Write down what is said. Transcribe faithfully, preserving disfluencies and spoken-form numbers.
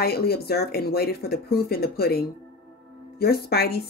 Quietly observed and waited for the proof in the pudding. Your spidey.